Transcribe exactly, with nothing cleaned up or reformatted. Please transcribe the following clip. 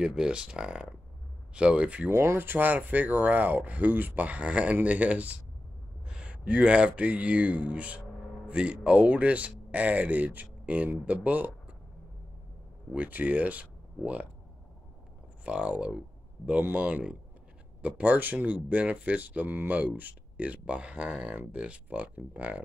This time. So if you want to try to figure out who's behind this, you have to use the oldest adage in the book, which is what? Follow the money. The person who benefits the most is behind this fucking pattern.